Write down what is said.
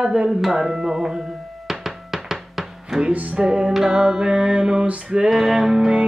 Del mármol, fuiste la Venus de mi.